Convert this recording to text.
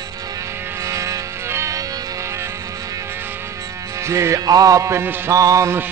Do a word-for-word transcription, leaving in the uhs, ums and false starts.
जे आप इंसान।